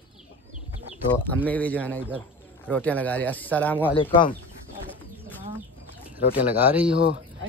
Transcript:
तो अम्मी भी जो है ना इधर रोटियां लगा रही है। अस्सलाम वालेकुम, रोटियां लगा रही हो?